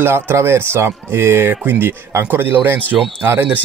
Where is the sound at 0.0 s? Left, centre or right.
Right.